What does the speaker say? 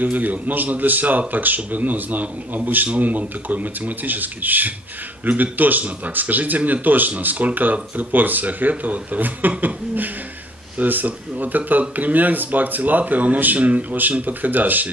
Говорил, можно для себя так, чтобы, ну, знаю, обычно ум он такой математический, чуть-чуть, любит точно так. Скажите мне точно, сколько в пропорциях этого, того. То есть вот этот пример с Бхакти Латой, он очень, очень подходящий.